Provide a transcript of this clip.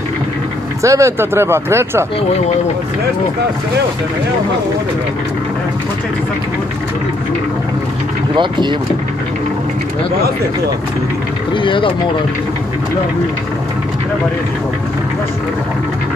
Cementa treba, kreča. Evo. Nešto staš, evo se, evo malo ovdje. Počet će sad. Ovaki jebu. Bacite to ako sudi. 3-1 mora biti. Ja vidim. Treba reći. Baš.